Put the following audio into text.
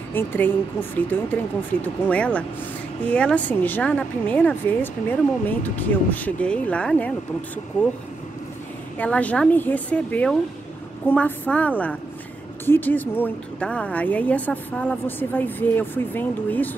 Entrei em conflito, eu entrei em conflito com ela e ela, assim, já na primeira vez, primeiro momento que eu cheguei lá, né, no pronto-socorro, ela já me recebeu com uma fala que diz muito, tá? E aí essa fala você vai ver, eu fui vendo isso.